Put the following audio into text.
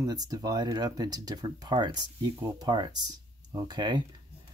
That's divided up into different parts, equal parts, okay?